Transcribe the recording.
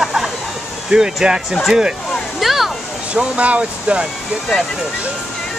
Do it, Jackson, do it. No! Show them how it's done. Get that fish.